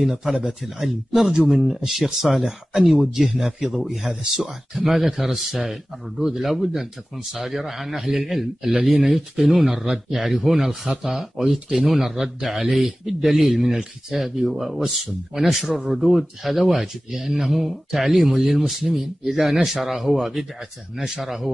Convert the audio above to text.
طلبة العلم. نرجو من الشيخ صالح أن يوجهنا في ضوء هذا السؤال. كما ذكر السائل، الردود لا بد أن تكون صادرة عن أهل العلم الذين يتقنون الرد، يعرفون الخطأ ويتقنون الرد عليه بالدليل من الكتاب والسنة. ونشر الردود هذا واجب لأنه تعليم للمسلمين. إذا نشر هو بدعته، نشر هو.